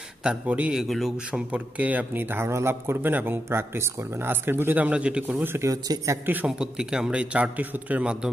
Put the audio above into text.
তারপরেই এগুলো সম্পর্কে আপনি ধারণা লাভ করবেন এবং প্র্যাকটিস করবেন। আজকের ভিডিওতে আমরা যেটি করব সেটি হচ্ছে একটি সম্পত্তিকে আমরা এই চারটি সূত্রের মাধ্যমে।